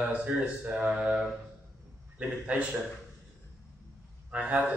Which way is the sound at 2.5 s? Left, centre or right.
Centre.